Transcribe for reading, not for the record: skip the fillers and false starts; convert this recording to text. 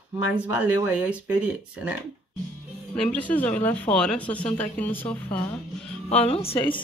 Mas valeu aí a experiência, né? Nem precisou ir lá fora, só sentar aqui no sofá. Ó, não sei se